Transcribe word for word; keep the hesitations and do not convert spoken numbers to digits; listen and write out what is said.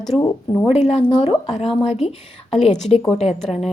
ನೋಡಿಲ್ಲ ಅನ್ನೋರು ಆರಾಮಾಗಿ ಅಲ್ಲಿ ಎಚ್ ಡಿ ಕೋಟೆ ಹತ್ರನೇ.